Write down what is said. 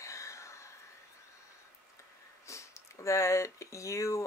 That you